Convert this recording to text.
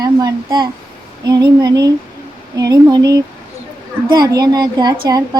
માનતા એણે મને ધારિયાના ઘા ચાર.